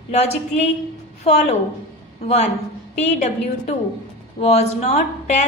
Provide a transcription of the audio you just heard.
Logically follow. 1. PW2 was not